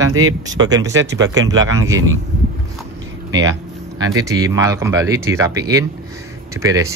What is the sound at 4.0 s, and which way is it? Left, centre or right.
Speech, centre.